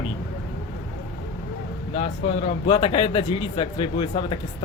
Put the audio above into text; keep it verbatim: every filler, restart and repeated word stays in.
No a swoją drogą, była taka jedna dzielnica, w której były same takie.